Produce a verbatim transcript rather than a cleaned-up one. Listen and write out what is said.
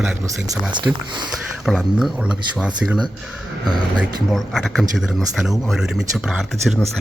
ആയിരുന്നു saint Sebastian. അപ്പോൾ അന്ന് ഉള്ള വിശ്വാസികൾ മരിക്കുമ്പോൾ അടക്കം ചെയ്തിരുന്ന സ്ഥലവും അവരൊരുമിച്ച് പ്രാർത്ഥിച്ചിരുന്ന സ്ഥലവും.